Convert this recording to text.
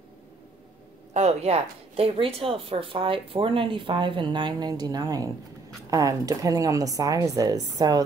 Oh yeah, they retail for $4.95 and $9.99, depending on the sizes. So